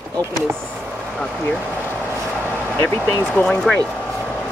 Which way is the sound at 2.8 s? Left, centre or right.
Left.